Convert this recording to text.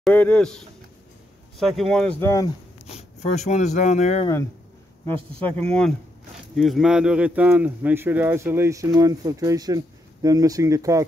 Here it is. Second one is done. First one is down there, and that's the second one. Use mad urethan. Make sure the isolation, no infiltration. Then missing the caulk.